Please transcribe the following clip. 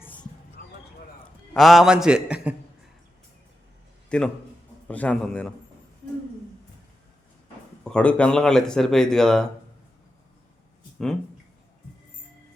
మంచి తిను, ప్రశాంతం తిను. ఒక అడుగు పెందలకాళ్ళు అయితే సరిపోయింది కదా.